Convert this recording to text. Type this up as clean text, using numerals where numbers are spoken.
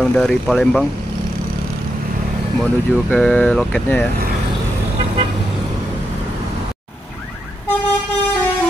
Dari Palembang menuju ke loketnya ya.